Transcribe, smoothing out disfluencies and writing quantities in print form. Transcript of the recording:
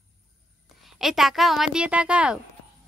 এই তাকাও, আমার দিয়ে তাকাও।